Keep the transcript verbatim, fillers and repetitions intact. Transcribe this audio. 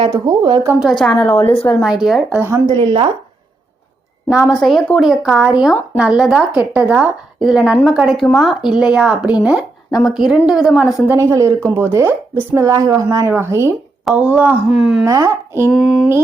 Welcome to channel All is Well, my dear. அல்ஹம்துலில்லாஹ். நாம் செய்யக்கூடிய காரியம் நல்லதா கெட்டதா, இதில் நன்மை கிடைக்குமா இல்லையா அப்படின்னு நமக்கு இரண்டு விதமான சிந்தனைகள் இருக்கும்போது, பிஸ்மில்லாஹி ரஹ்மான் ரஹீம், அல்லாஹும்ம இன்னி.